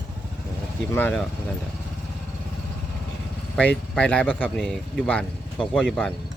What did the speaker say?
โอ้จิบมาแล้วนั่นแหละ ไปหลายบ่ครับนี่อยู่บ้านครอบครัวอยู่บ้าน